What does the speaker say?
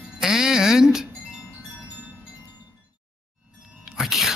And I